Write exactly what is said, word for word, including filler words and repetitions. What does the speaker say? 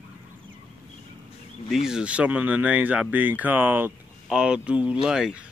These are some of the names I've been called all through life.